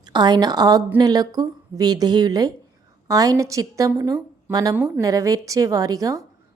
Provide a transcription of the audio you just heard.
ఆయన ఆజ్ఞలకు విధేయులై ఆయన చిత్తమును మనము నెరవేర్చేవారిగా.